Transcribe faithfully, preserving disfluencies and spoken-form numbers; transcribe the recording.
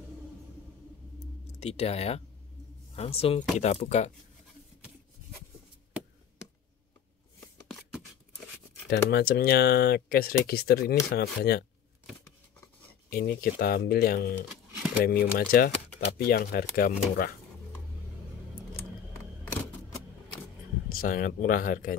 Tidak ya. Langsung kita buka. Dan macamnya cash register ini sangat banyak. Ini kita ambil yang premium aja, tapi yang harga murah. Sangat murah harganya.